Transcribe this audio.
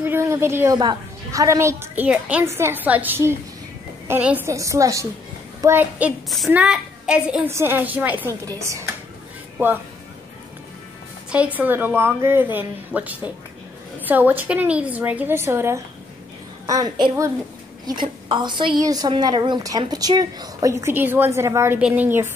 We're doing a video about how to make your instant slushie an instant slushie, but it's not as instant as you might think it is. Well, it takes a little longer than what you think. So what you're gonna need is regular soda. You can also use some that are room temperature, or you could use ones that have already been in your